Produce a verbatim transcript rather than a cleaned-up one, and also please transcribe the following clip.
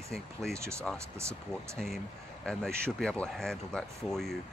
Please just ask the support team and they should be able to handle that for you.